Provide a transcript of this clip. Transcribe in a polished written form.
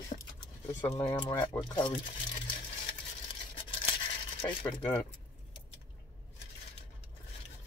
It's a lamb wrap with curry. Tastes pretty good.